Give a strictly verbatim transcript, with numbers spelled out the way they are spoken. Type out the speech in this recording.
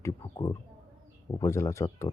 পুকুর উপজেলা চত্বর।